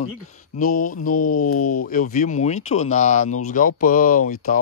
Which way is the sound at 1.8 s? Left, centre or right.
Left.